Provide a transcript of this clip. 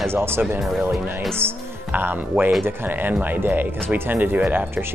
Has also been a really nice way to kind of end my day, because we tend to do it after she